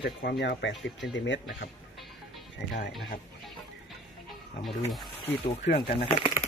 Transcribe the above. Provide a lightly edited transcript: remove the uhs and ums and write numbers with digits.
จากความยาว 80เซนติเมตรนะครับ ใช้ได้นะครับ เรามาดูที่ตัวเครื่องกันนะครับ